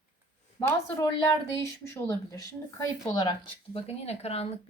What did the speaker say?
Bazı roller değişmiş olabilir. Şimdi kayıp olarak çıktı. Bakın yine karanlık.